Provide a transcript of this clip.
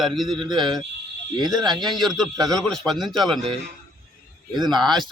అడిగేది ఏంటంటే, ఏదైనా అన్యాయం జరుగుతుంటే ప్రజలు కూడా స్పందించాలండి. ఏదైనా ఆస్తి.